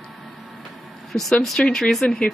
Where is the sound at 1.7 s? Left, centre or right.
Centre.